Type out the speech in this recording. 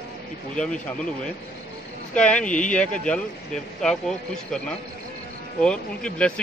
की पूजा में शामिल हुए हैं। इसका अहम यही है कि जल देवता को खुश करना और उनकी ब्लेसिंग।